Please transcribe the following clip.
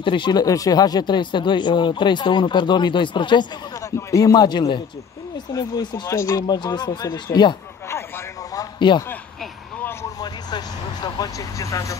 Și HG 302, 301 per 2012, imaginile. Păi nu este nevoie să șteargă imaginile sau să le șteargă. Ia. Ia. Nu am urmărit să văd ce s-a întâmplat.